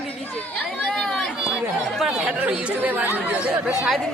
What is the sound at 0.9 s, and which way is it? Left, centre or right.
Run, centre.